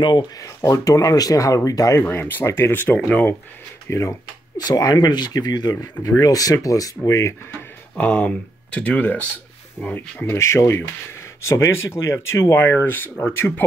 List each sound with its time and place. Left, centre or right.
0.6 s speech: left
2.0 s speech: left
2.4 s speech: left
2.7 s speech: left
3.0 s speech: centre
3.9 s speech: left
4.6 s speech: left
5.8 s speech: left
8.0 s speech: centre
10.3 s speech: left